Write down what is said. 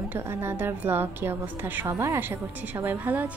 To another vlog. কি অবস্থা সবার? আশা করছি সবাই ভালো।